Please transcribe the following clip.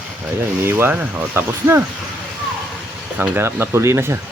Ayan, iniwa na. O, tapos na. Sangganap na tuli na siya.